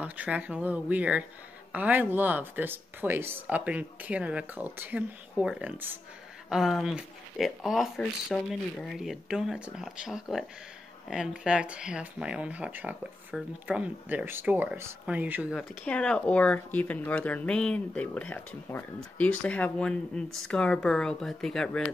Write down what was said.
Off track and a little weird. I love this place up in Canada called Tim Hortons. It offers so many variety of donuts and hot chocolate. And in fact, have my own hot chocolate from their stores. When I usually go up to Canada or even northern Maine, they would have Tim Hortons. They used to have one in Scarborough, but they got rid of